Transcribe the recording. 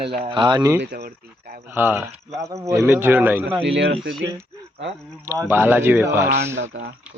हा आणि हा MH 09. Layer असते ती. Balaji wafers. आणला होता.